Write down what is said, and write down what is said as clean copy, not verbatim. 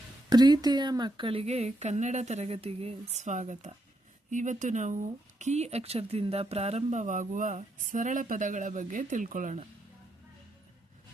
ಪ್ರೀತಿಯ ಮಕ್ಕಳಿಗೆ ಕನ್ನಡ ತರಗತಿಗೆ ಸ್ವಾಗತ. ಇವತ್ತು ನಾವು ಕಿ ಅಕ್ಷರದಿಂದ ಪ್ರಾರಂಭವಾಗುವ ಸರಳ ಪದಗಳ ಬಗ್ಗೆ ತಿಳ್ಕೊಳ್ಳೋಣ.